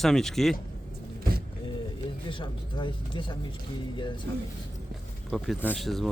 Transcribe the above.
Samiczki? Jest dwie samiczki i jeden samiec. Po 15 zł.